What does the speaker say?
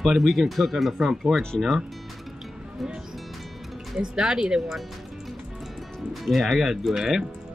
But we can cook on the front porch, you know? Yes. It's Daddy the one. Yeah, I got to do it, eh?